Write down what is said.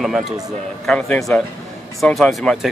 Fundamentals, the kind of things that sometimes you might take.